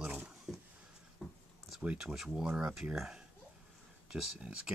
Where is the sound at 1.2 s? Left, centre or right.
Left.